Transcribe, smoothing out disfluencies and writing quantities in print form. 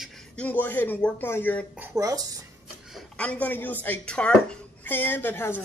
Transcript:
You can go ahead and work on your crust. I'm going to use a tart pan that has a